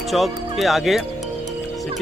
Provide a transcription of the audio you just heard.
चौक के आगे सिटी।